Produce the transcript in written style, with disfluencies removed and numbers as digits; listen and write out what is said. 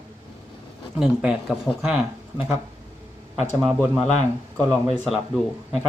18 กับ 65 นะครับ อาจจะมาบนมาล่างก็ลองไปสลับดูนะครับ